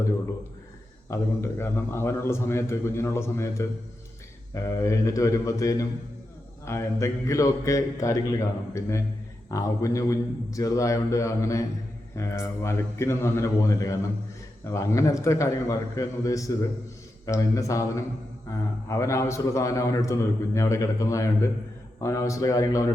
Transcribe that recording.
വരുള്ളൂ. അതുകൊണ്ട് കാരണം അവനുള്ള സമയത്ത്, കുഞ്ഞിനുള്ള സമയത്ത് എഴുന്നേറ്റ് വരുമ്പോഴത്തേനും എന്തെങ്കിലുമൊക്കെ കാര്യങ്ങൾ കാണും. പിന്നെ ആ കുഞ്ഞ് ചെറുതായതുകൊണ്ട് അങ്ങനെ വഴക്കിനൊന്നും അങ്ങനെ പോകുന്നില്ല. കാരണം അങ്ങനത്തെ കാര്യങ്ങൾ വഴക്ക് എന്ന് ഉദ്ദേശിച്ചത്, കാരണം ഇന്ന സാധനം അവനാവശ്യമുള്ള സാധനം അവനെടുത്തുകൊണ്ട് വരും. കുഞ്ഞവിടെ കിടക്കുന്നതായതുകൊണ്ട് അവനാവശ്യമുള്ള കാര്യങ്ങൾ അവൻ.